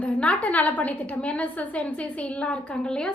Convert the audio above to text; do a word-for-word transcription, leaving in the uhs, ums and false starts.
நாட்டு நலப்பணி திட்டம், NSS, NCC எல்லாம் இருக்காங்க இல்லையா?